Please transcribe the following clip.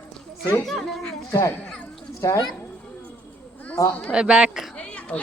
Sit, stand, stand. Back.